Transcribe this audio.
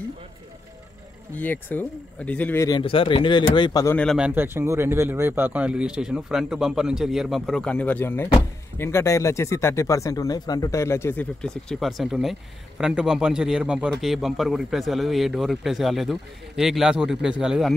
EX diesel variant sir. 2020 10వ నెల manufacturing, 2020 11 నెల registration. Front bumper నుంచి రియర్ బంపర్ అన్ని వర్జన్ ఉన్నాయి. వెనక టైర్లు వచ్చేసి 30% ఉన్నాయి. ఫ్రంట్ టైర్లు వచ్చేసి 50-60% ఉన్నాయి. ఫ్రంట్ బంపర్ నుంచి రియర్ బంపర్కి ఏ బంపర్ కూడా రిప్లేస్ కాలేదు, ఏ డోర్ రిప్లేస్ కాలేదు, ఏ గ్లాస్ కూడా రిప్లేస్ కాలేదు. అన్ని.